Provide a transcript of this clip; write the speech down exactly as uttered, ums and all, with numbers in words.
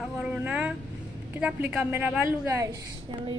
Corona, kita beli kamera baru guys yang lebih.